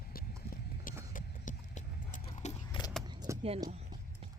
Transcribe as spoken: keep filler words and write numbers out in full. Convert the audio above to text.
Yan oh.